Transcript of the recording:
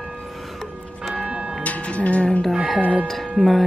And I had my